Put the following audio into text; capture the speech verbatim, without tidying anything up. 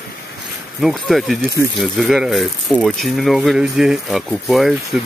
Ну, кстати, действительно, загорает очень много людей, а купается.